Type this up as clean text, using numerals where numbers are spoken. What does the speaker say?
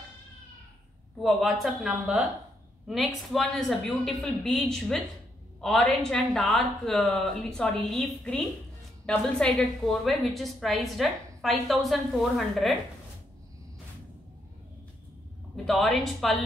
To a WhatsApp number. Next one is a beautiful beige with orange and dark leaf green double-sided korvai, which is priced at 5400 with orange pallu.